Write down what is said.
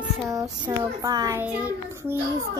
So bye. Please.